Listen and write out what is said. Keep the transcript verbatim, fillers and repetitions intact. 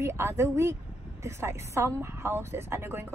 Other week, there's like some house that's undergoing.